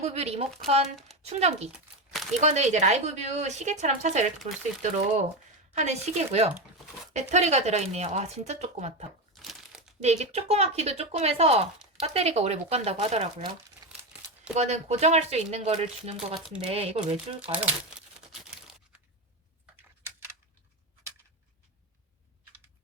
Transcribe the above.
라이브뷰 리모컨 충전기. 이거는 이제 라이브뷰 시계처럼 차서 이렇게 볼 수 있도록 하는 시계고요. 배터리가 들어있네요. 와, 진짜 조그맣다. 근데 이게 조그맣기도 조그매서 배터리가 오래 못 간다고 하더라고요. 이거는 고정할 수 있는 거를 주는 것 같은데 이걸 왜 줄까요?